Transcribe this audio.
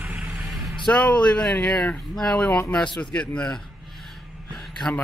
So we'll leave it in here. Now we won't mess with getting the combine.